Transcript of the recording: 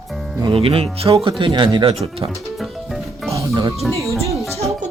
여기는 샤워 커튼이 아니라 좋다. 내가 좀 근데 요즘 샤워.